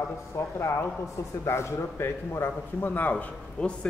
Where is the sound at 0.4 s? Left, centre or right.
Left.